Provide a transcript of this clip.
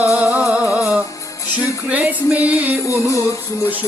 Şükretmeyi unutmuşuz.